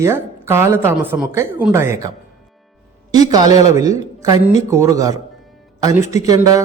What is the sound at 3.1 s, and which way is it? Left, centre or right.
A man's voice, centre.